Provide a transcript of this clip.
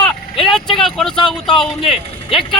యథేచ్ఛగా కొనసాగుతూ ఉంది. ఎక్కడ